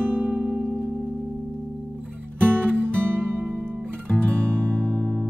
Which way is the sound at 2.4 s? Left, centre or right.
Right.